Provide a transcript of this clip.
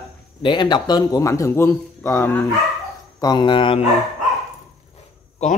Để em đọc tên của Mạnh Thường Quân. Còn.